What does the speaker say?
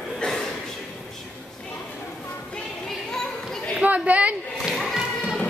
Come on, Ben.